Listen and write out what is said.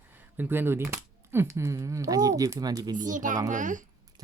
เพื่อนๆดูดิอื้อหืออ่ะหยิบหยิบขึ้นมาหยิบดีๆระวังหล่น